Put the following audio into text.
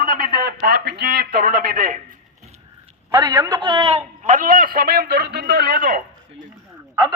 తరుణమిదే పాపికి తరుణమిదే. మరి ఎందుకు మరలా సమయం దొరుకుతుందో లేదో.